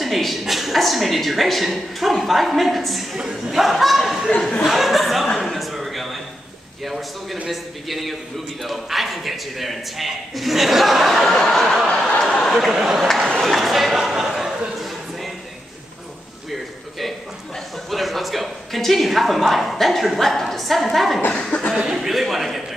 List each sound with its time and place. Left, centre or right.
0.0 s speech: centre
3.2 s a man's voice: centre
3.5 s speech: centre
4.3 s speech: centre
4.6 s chuckle: centre
6.8 s speech: centre
12.2 s a sound: centre
12.5 s a man's voice: centre
17.8 s a woman's voice: centre
21.5 s a sound: left
21.9 s speech: centre